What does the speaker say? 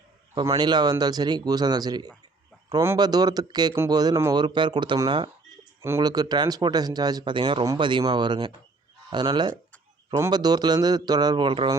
இப்போ மணிலாவாக இருந்தாலும் சரி, கூஸாக இருந்தாலும் சரி, ரொம்ப தூரத்துக்கு கேட்கும்போது நம்ம ஒரு பேர் கொடுத்தோம்னா உங்களுக்கு டிரான்ஸ்போர்ட்டேஷன் சார்ஜ் பார்த்திங்கன்னா ரொம்ப அதிகமாக வருங்க. அதனால் ரொம்ப தூரத்துலேருந்து தொடர்பு கொள்கிறவங்க.